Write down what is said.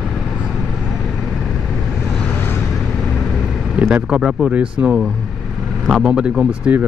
E deve cobrar por isso na bomba de combustível.